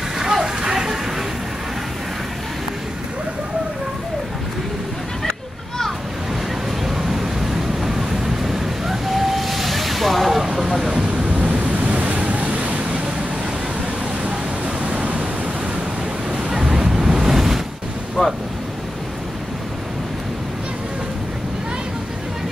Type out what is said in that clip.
Guarda.